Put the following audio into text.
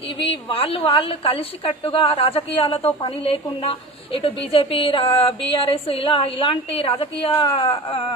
ఇవి వాళ్ళు వాళ్ళు కలిసికట్టుగా రాజకీయాలతో పని లేకుండా ఇటు బీజేపీ, బీఆర్ఎస్ ఇలాంటి రాజకీయ.